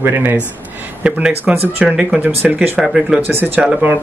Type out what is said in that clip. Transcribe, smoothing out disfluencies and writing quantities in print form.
Very nice. ఇప్పుడు next concept చూడండి, కొంచెం సిల్కిష్ ఫ్యాబ్రిక్ లో వచ్చేసి చాలా బాగుంటుంది.